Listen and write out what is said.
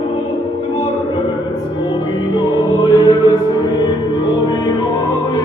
Творець обіймає весь світ, обіймає.